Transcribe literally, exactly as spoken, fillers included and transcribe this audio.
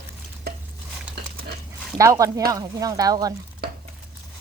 เดาก่อนพี่น้องให้พี่น้องเดาก่อน